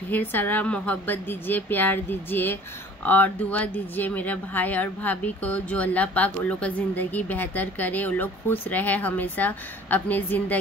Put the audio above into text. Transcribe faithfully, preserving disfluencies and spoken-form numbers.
ढेर सारा मोहब्बत दीजिए, प्यार दीजिए और दुआ दीजिए मेरा भाई और भाभी को, जो अल्लाह पाक उन लोग का ज़िंदगी बेहतर करे, उन लोग खुश रहे हमेशा अपने ज़िंदगी।